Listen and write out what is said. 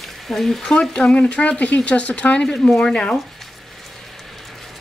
Now you could, I'm going to turn up the heat just a tiny bit more now.